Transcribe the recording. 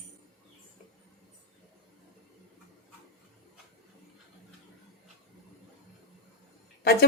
பச்சை